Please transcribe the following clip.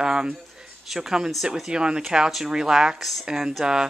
She'll come and sit with you on the couch and relax, and